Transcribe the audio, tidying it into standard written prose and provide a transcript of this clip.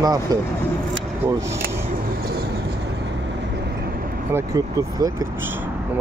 Narxi. Xo'sh. Mana ko'rib turibsizlar, kirpich.